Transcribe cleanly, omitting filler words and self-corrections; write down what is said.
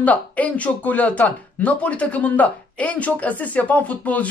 En çok golü atan, Napoli takımında en çok asist yapan futbolcu.